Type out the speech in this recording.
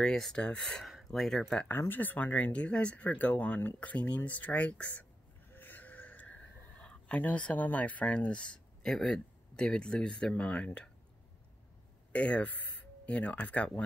Serious stuff later, but I'm just wondering, do you guys ever go on cleaning strikes? I know some of my friends, they would lose their mind if, you know, I've got one.